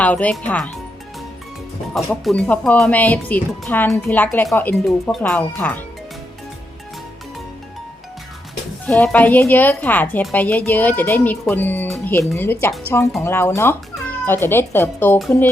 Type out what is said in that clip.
เราด้วยค่ะ ขอบพระคุณพ่อพ่อแม่ FC ทุกท่านที่รักและก็เอ็นดูพวกเราค่ะ แชร์ไปเยอะๆค่ะ แชร์ไปเยอะๆ จะได้มีคนเห็นรู้จักช่องของเราเนาะเราจะได้เติบโตขึ้น